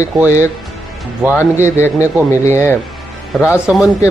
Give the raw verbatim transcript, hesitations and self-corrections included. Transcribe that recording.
को एक वानगी देखने को मिली है। राजसमंद के।